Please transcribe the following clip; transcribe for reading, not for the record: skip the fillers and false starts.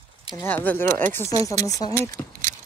And have a little exercise on the side.